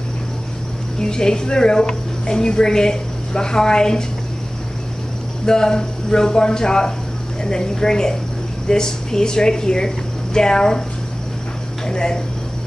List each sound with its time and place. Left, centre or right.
0.9 s a woman's voice: centre
5.4 s a woman's voice: centre
11.8 s a woman's voice: centre